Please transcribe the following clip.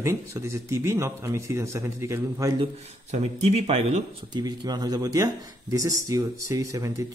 So this is TB, not আমি 373 kelvin ভৰাই দিলোঁ। চ' আমি TB পাই গ'লো। চ' TB কিমান হৈ যাব এতিয়া? This is 370।